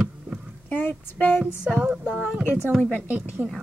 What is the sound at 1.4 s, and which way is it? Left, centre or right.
Speech, centre.